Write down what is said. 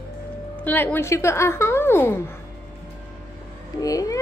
Like what you got at home. Yeah.